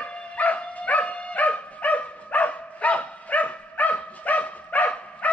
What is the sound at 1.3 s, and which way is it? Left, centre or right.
Dog, left.